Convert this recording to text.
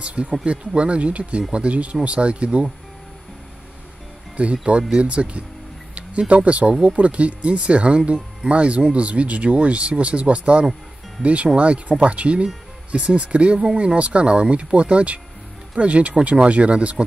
Ficam perturbando a gente aqui, enquanto a gente não sai aqui do território deles aqui. Então, pessoal, eu vou por aqui encerrando mais um dos vídeos de hoje. Se vocês gostaram, deixem um like, compartilhem e se inscrevam em nosso canal. É muito importante para a gente continuar gerando esse conteúdo.